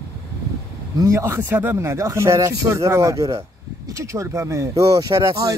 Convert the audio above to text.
Niyə? Axı səbəb nədir? Axı mən iki Şərəfsizlər ona görə. İki körpəmi. Yox, şərəfsiz.